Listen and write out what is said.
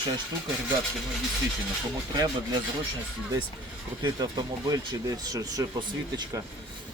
Штука, ребятки, ну действительно, кому треба для зручності десь крутити автомобіль чи десь ще посвіточка.